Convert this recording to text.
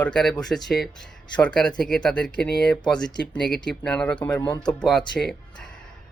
সরকারে বসেছে, সরকারে থেকে তাদেরকে নিয়ে পজিটিভ নেগেটিভ নানা রকমের মন্তব্য আছে।